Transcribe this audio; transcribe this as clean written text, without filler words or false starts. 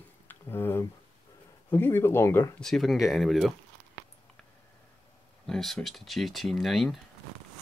I'll give you a bit longer and see if I can get anybody though. Now switch to JT9.